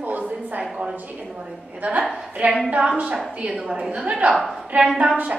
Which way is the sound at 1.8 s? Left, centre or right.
Right.